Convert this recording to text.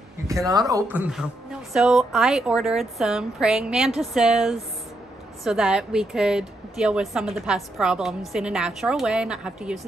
You cannot open them. No. So I ordered some praying mantises so that we could deal with some of the pest problems in a natural way, not have to use